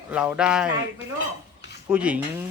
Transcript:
เราได้ ผู้หญิง